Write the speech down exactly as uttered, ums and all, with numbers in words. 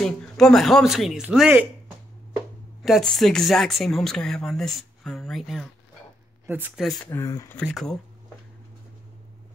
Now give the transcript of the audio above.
But my home screen is lit. That's the exact same home screen I have on this phone right now. That's that's uh, pretty cool.